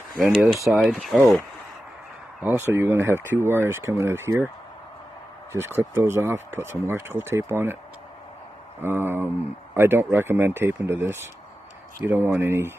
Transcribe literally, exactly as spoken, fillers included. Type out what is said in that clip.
On the other side, oh, also you're gonna have two wires coming out here. Just clip those off, put some electrical tape on it. Um, I don't recommend taping to this. You don't want any.